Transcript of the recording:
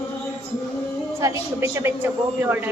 So ಅಲ್ಲಿ ಬೆಚ್ಚ ಬೆಚ್ಚ ಗೋಬಿ ಆರ್ಡರ್.